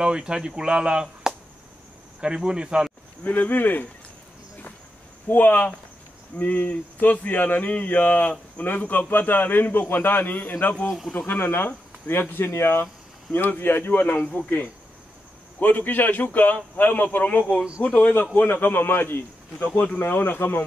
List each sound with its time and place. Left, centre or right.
0.0 s speech: right
3.3 s a man's voice: left
5.3 s a man's voice: left
12.1 s speech: left
13.5 s a man's voice: left
14.2 s a man's voice: left
17.9 s a man's voice: left
19.6 s a man's voice: left